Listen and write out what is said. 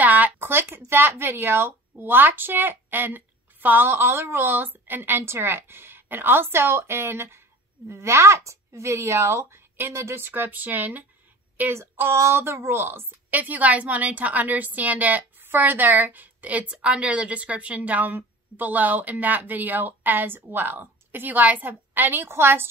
That, click that video, watch it, and follow all the rules and enter it. And also in that video, in the description, is all the rules. If you guys wanted to understand it further, it's under the description down below in that video as well. If you guys have any questions,